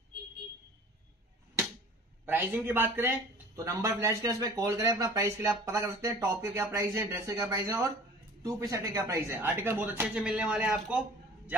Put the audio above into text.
Pricing की बात करें तो नंबर फ्लैश करें, इस पे कॉल करें, अपना प्राइस के लिए आप पता कर सकते हैं। टॉप के क्या प्राइस है, ड्रेस के क्या प्राइस है और to piece set के क्या प्राइस है। आर्टिकल बहुत अच्छे अच्छे मिलने वाले हैं आपको।